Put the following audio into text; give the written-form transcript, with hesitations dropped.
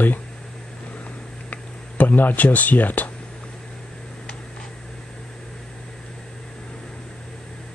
But not just yet.